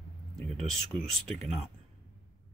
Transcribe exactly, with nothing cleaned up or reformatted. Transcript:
You got the screw sticking out.